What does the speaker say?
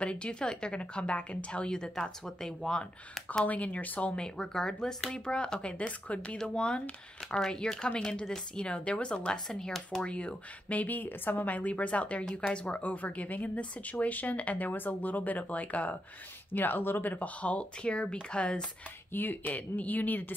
But I do feel like they're going to come back and tell you that that's what they want. Calling in your soulmate regardless, Libra. Okay, this could be the one. All right, you're coming into this, you know, there was a lesson here for you. Maybe some of my Libras out there, you guys were overgiving in this situation, and there was a little bit of like a, you know, a little bit of a halt here because you needed to